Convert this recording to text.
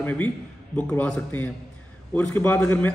में भी बुक करवा सकते हैं। और उसके बाद अगर मैं